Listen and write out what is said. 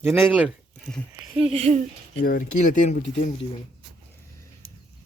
என்ன கலர்? இங்கே ஒரு கீழே தேன் பெட்டி, தேன் பெட்டி.